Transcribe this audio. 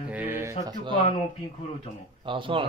作曲はピンク・フロイドの。あ、そうなん。